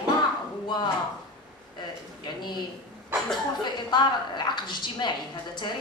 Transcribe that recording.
هو يعني يدخل في إطار عقد اجتماعي، هذا تاريخ.